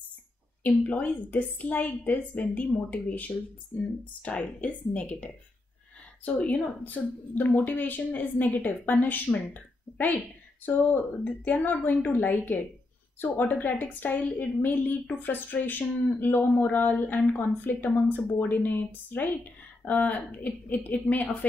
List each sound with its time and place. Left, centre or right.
0.8 s speech: centre